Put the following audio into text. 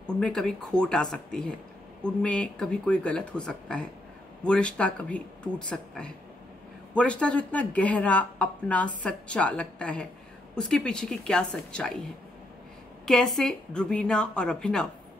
उनमें कभी खोट आ सकती है, उनमें कभी कोई गलत हो सकता है, वो रिश्ता कभी टूट सकता है। वो रिश्ता जो इतना गहरा, अपना, सच्चा लगता है, उसके पीछे की क्या सच्चाई है? कैसे रुबीना और अभिनव।